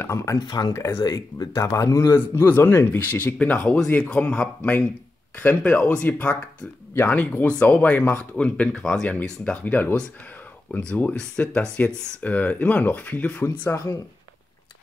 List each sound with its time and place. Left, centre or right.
0.0 s speech: left
1.0 s speech: left
3.0 s speech: left
9.7 s speech: left